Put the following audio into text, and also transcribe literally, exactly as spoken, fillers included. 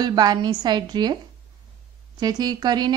બહારની સાઈડ રહે, જેથી કરીને.